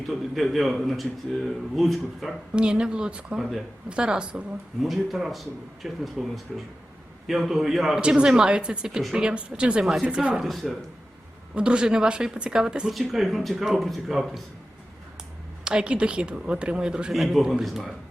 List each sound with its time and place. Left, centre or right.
0.3 s a man's voice: centre
2.6 s speech: centre
4.8 s a man's voice: centre
10.4 s a man's voice: centre
11.5 s speech: centre
12.9 s a man's voice: centre
15.6 s speech: centre
17.1 s a man's voice: centre